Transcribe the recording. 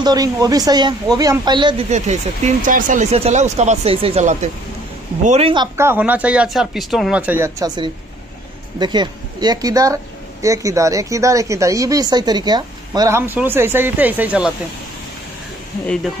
Ring वो भी सही है, वो भी हम पहले देते थे इसे, 3-4 साल ऐसे चला, उसका बाद से ऐसे ही चलाते। बोरिंग आपका होना चाहिए अच्छा और पिस्टन होना चाहिए अच्छा। सिर्फ देखिए एक इधर एक इधर एक इधर एक इधर, ये भी सही तरीका है, मगर हम शुरू से ऐसा ही देते ऐसा ही चलाते हैं। এই দেখুন।